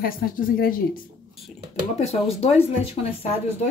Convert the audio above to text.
O restante dos ingredientes. Então, ó, pessoal, os dois leite condensado e os dois